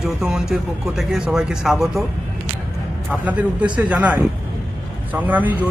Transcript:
যৌথ মঞ্চের পক্ষ থেকে সবাইকে স্বাগত। আপনাদের উদ্দেশ্যে জানাই, সংগ্রামী।